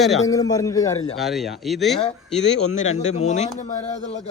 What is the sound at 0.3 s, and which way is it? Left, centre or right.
Speech, centre.